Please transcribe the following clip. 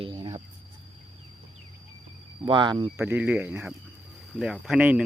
นะครับ หว่านไปเรื่อยๆนะครับ แล้วภายใน